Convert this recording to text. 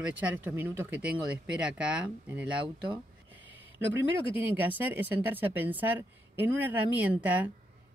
Aprovechar estos minutos que tengo de espera acá en el auto. Lo primero que tienen que hacer es sentarse a pensar en una herramienta.